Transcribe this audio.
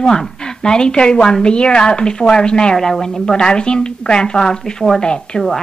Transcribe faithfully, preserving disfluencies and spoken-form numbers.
One. nineteen thirty-one, the year I, before I was married, I went in, but I was in Grand Falls before that, too.